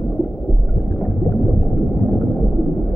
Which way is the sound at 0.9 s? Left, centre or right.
Centre.